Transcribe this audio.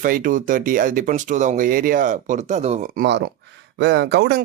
to 30, அது depends to உங்கள் area பொறுத்து அது மாறும். கவுடங்.